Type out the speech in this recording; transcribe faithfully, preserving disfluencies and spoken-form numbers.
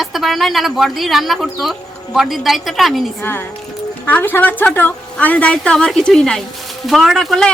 আসতে পারে না, নাহলে বড়দি রান্না করতো। বড়দির দায়িত্বটা আমি নিছি। হ্যাঁ, আমি সবার ছোট, আমি দায়িত্ব আমার কিছুই নাই, বড়টা করলে।